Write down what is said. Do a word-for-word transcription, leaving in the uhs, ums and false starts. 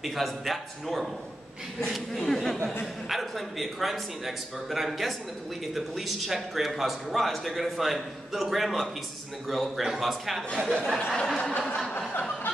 Because that's normal. I don't claim to be a crime scene expert, but I'm guessing the poli- if the police checked Grandpa's garage, they're gonna find little grandma pieces in the grill of Grandpa's Cadillac.